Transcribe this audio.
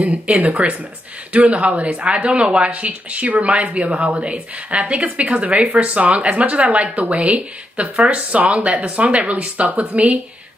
In the Christmas, during the holidays. I don't know why she reminds me of the holidays. And I think it's because the very first song, as much as I like The Way, the song that really stuck with me